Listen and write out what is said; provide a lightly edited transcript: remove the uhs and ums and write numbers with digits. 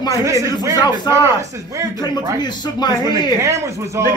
My hand. Niggas was outside. This is weird. You came up to me and shook my hand. When the cameras was off,